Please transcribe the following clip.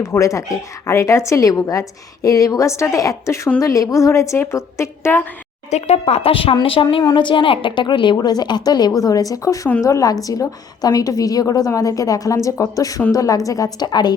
ভরে থাকে। আর এটা হচ্ছে লেবু গাছ। এই লেবু গাছটাতে এত সুন্দর লেবু ধরেছে, প্রত্যেকটা প্রত্যেকটা পাতার সামনে সামনেই মনে হচ্ছে যেন একটা একটা করে লেবু রয়েছে, এত লেবু ধরেছে, খুব সুন্দর লাগছিল। তো আমি একটু ভিডিও করেও তোমাদেরকে দেখালাম যে কত সুন্দর লাগছে গাছটা। আর এই।